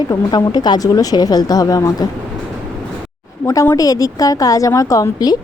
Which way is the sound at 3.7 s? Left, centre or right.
Left.